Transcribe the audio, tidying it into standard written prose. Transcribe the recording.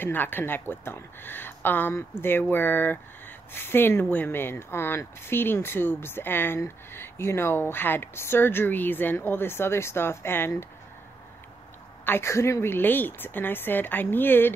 Could not connect with them. There were thin women on feeding tubes and, you know, had surgeries and all this other stuff, and I couldn't relate. And I said I needed